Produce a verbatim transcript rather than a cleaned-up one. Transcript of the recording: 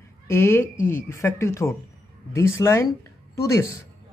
A E, effective throat, this line to this.